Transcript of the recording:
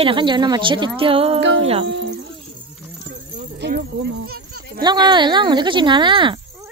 Là khán giả nó mà chết tiêu rồi. Long ơi, Long, thì có chuyện nào nè.